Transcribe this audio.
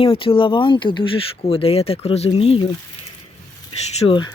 Мені оцю лаванду дуже шкода. Я так розумію, що